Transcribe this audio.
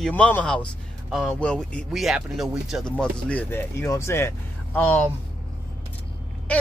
Your mama house. Well, we happen to know where each other's mothers live at. You know what I'm saying? And